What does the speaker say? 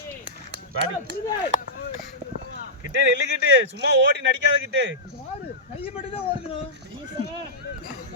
கிட்டே நெல்லுக்கிட்டு சும்மா ஓடி நடிக்காத கிட்டே. கை மட்டும் தான் ஓடுது.